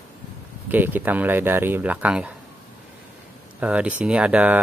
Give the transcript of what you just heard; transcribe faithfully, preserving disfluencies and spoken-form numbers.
Oke, kita mulai dari belakang ya. E, di sini ada.